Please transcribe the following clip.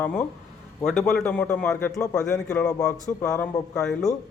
Vaddipalli tomato మార్కెట్లో 15 కిలోల box ప్రారంభ కాయలు.